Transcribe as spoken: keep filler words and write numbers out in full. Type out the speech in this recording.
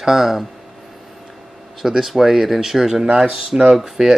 Time. So this way it ensures a nice snug fit.